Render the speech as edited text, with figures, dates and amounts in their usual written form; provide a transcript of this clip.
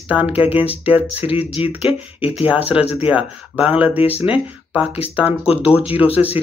के against test series जीत के इतिहास रच दिया। बांग्लादेश ने पाकिस्तान को 2-0 से।